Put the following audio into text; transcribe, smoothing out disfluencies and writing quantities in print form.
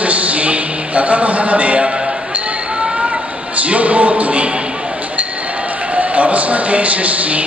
出身貴乃花部屋、千代鳳鳥、鹿児島県出身。